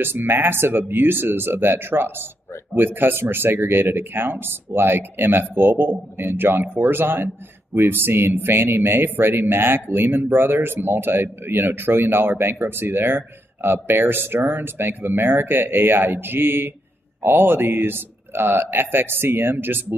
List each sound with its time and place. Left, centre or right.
0.0 s speech: right